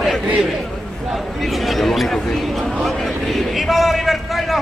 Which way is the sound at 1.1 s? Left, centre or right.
Centre.